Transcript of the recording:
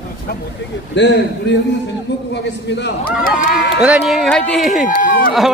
네, 우리 여기서 저녁 먹고 가겠습니다. 원장님 화이팅!